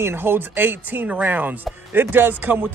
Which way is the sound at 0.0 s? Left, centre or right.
Centre.